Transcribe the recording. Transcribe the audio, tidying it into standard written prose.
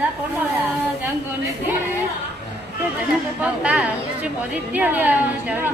Chẳng còn đi tiếp, ta chưa có đi tiếp liền.